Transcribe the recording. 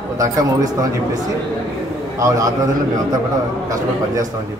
డంకా మోగిస్తామని చెప్పేసి ఆవిడ ఆధ్వర్యంలో మేమంతా కూడా కష్టపడి పనిచేస్తామని చెప్పి.